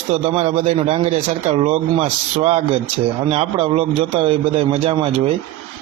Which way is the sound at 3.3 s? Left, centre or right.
Centre.